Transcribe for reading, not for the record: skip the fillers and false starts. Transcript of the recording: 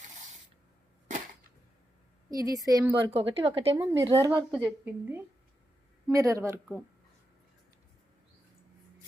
ఇది same work ఒకటి, ఒకటేమో మిర్రర్ వర్క్ చెప్పింది, మిర్రర్ వర్క్.